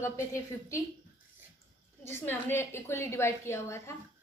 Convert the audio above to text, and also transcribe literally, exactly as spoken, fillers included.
गोलगप्पे थे फिफ्टी, जिसमें हमने इक्वली डिवाइड किया हुआ था।